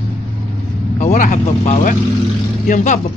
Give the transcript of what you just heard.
هو راح تضب باوع ينضب.